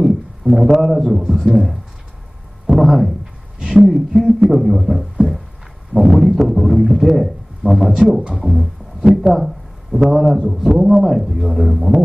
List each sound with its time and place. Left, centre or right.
0.5 s a man's voice: centre
2.6 s a sound: centre
3.6 s a man's voice: centre